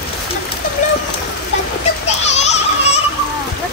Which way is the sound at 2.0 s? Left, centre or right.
Left.